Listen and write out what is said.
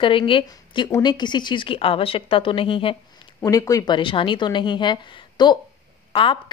करेंगे कि उन्हें किसी चीज़ की आवश्यकता तो नहीं है, उन्हें कोई परेशानी तो नहीं है। तो आप।